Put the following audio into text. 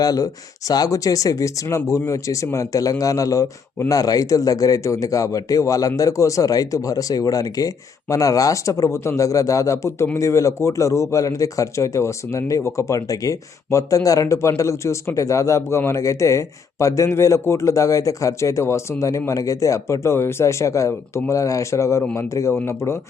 సాగు చేసే విస్తీర్ణ భూమి వచ్చేసి మన తెలంగాణలో ఉన్న రైతుల దగ్గర అయితే ఉంది. కాబట్టి వాళ్ళందరి కోసం రైతు భరోసా ఇవ్వడానికి మన రాష్ట్ర ప్రభుత్వం దగ్గర దాదాపు 9,000 కోట్ల రూపాయలు అనేది ఖర్చు అయితే వస్తుందండి ఒక పంటకి. మొత్తంగా రెండు పంటలకు చూసుకుంటే దాదాపుగా మనకైతే 18,000 కోట్ల దాకా అయితే ఖర్చు అయితే వస్తుందని మనకైతే అప్పట్లో వ్యవసాయ శాఖ తుమ్మల నాగేశ్వరరావు గారు మంత్రిగా ఉన్నప్పుడు.